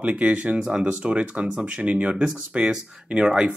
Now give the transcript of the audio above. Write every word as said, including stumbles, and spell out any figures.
Applications and the storage consumption in your disk space in your iPhone.